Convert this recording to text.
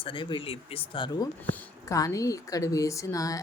సరే వీళ్ళు ఇప్పిస్తారు. కానీ ఇక్కడ వేసిన.